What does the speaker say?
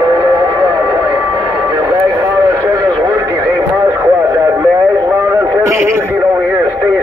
Your bag mount antenna is working. Hey, Mod Squad, that bag mount antenna working over here. Stay.